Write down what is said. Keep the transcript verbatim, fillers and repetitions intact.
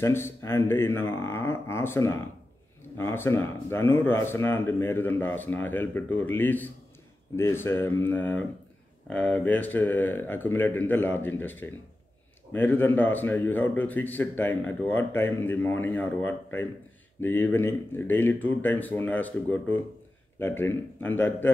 And in uh, asana, asana, Dhanur asana and Merudanda asana help to release this um, uh, uh, waste uh, accumulated in the large intestine. Merudanda asana, you have to fix a time, at what time in the morning or what time in the evening. Daily two times one has to go to latrine, and at that